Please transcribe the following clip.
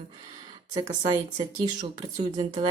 Це касається ті, що працюють з інтелектом.